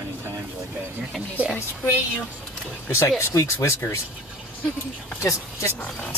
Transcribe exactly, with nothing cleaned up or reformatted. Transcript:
Many times like that. Here, come here, Yeah. spray you. It's like Yeah. Squeak's whiskers. Just, just.